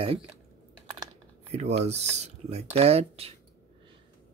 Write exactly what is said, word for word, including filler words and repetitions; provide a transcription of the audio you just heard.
It was like that.